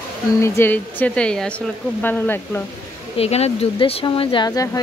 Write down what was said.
নিজের ইচ্ছেতেই আসলে খুব ভালো লাগলো। এখানে যুদ্ধের সময় যা যা হয়।